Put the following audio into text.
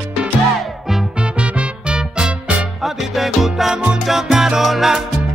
A ti te gusta mucho Carola.